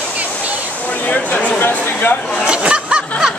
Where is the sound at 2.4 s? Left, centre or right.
Right.